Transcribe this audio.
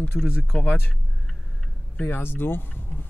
Tu ryzykować wyjazdu.